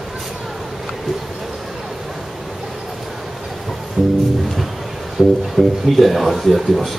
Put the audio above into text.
みたいな感じでやってみました。